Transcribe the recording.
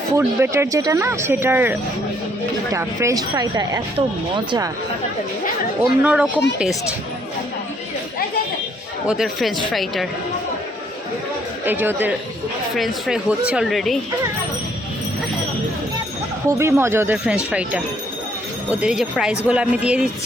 Food better যেটা না, সেটার এটা ফ্রেঞ্চ ফ্রাইটা এত মজা, অন্যরকম টেস্ট ওদের ফ্রেঞ্চ ফ্রাইটার। এই যে ওদের ফ্রেঞ্চ ফ্রাই হচ্ছে অলরেডি, খুবই মজা ওদের ফ্রেঞ্চ ফ্রাইটা। ওদের এই যে প্রাইসগুলো আমি দিয়ে দিচ্ছি।